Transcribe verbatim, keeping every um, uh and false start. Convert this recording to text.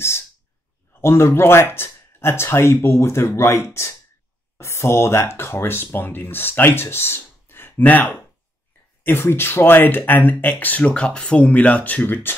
On the right, a table with the rate for that corresponding status. Now, if we tried an X lookup formula to return